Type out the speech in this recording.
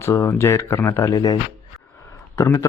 जाहीर करण्यात आलेले आहे. तर मित्र.